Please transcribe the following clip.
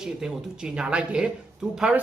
အသင်းကိုသူကြေညာလိုက်တယ်။သူ Paris